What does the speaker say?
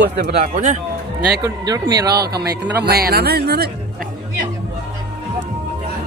Daripada aku nya. Nya ikut jual kamera kami kameraman. Nana nana.